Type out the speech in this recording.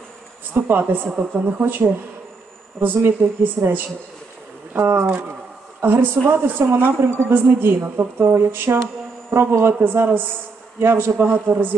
Вступатися, тобто не хоче розуміти якісь речі. Агресувати в цьому напрямку безнадійно. Тобто, якщо пробувати зараз, я вже багато разів.